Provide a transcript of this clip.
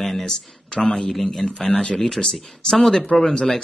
Awareness, trauma healing, and financial literacy. Some of the problems are like